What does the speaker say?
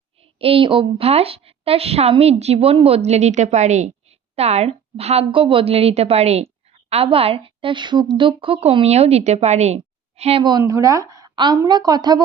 এই অভ্যাস তার স্বামীর জীবন বদলে দিতে পারে, তার ভাগ্য বদলে দিতে পারে, আবার তার সুখ দুঃখ কমিয়েও দিতে পারে। হ্যাঁ বন্ধুরা, আমরা কথা।